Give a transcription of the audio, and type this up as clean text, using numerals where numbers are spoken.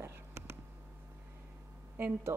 Entón,